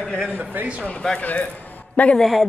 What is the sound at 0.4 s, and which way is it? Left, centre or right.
Speech, right.